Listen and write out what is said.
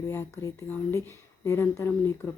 ఏకరీతిగా ఉండి నిరంతరం నీ కృప.